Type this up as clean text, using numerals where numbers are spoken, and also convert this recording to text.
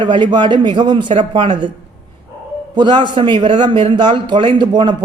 வழிபாடு மிகவும் சிறப்பானது. புதாஷ்டமி விரதம் இருந்தால் தொலைந்து போன